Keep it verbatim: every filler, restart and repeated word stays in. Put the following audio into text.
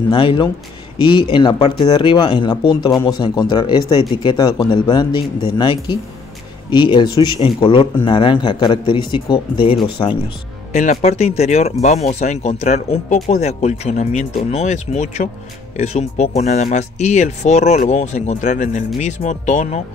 Nylon. Y en la parte de arriba, en la punta, vamos a encontrar esta etiqueta con el branding de Nike y el swoosh en color naranja, característico de los años. En la parte interior vamos a encontrar un poco de acolchonamiento, no es mucho, es un poco nada más. Y el forro lo vamos a encontrar en el mismo tono.